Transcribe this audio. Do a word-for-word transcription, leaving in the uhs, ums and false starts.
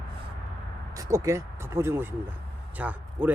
두껍게 덮어주는 것입니다. 자, 올해.